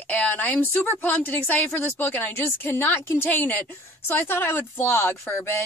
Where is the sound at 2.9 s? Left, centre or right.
Left.